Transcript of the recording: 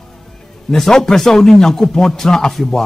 Na sɛ wopɛ sɛ wo ne Nyankopɔn tena afebɔɔ.